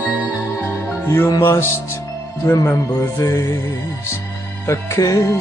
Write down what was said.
You must remember this, a kiss.